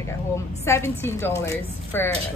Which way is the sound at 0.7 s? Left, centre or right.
Centre.